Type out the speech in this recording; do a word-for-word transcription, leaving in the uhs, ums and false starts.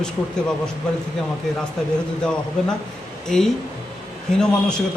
করতে বা বসতবাড়ি থেকে আমাকে রাস্তায় বেরোতে দেওয়া হবে না, এই হীন মানসিকতা।